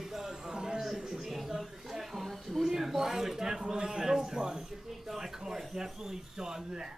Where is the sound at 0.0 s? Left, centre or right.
Centre.